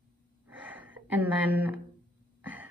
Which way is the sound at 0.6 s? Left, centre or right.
Centre.